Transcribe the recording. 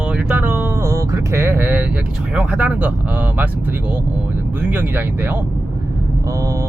일단은 그렇게 이렇게 조용하다는 거 말씀드리고, 무슨 경기장인데요.